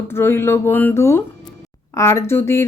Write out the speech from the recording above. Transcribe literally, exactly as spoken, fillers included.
রইল বন্ধু। আর যদি।